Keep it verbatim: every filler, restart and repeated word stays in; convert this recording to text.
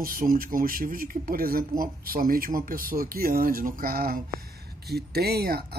Consumo de combustível de que, por exemplo, uma, somente uma pessoa que ande no carro, que tenha.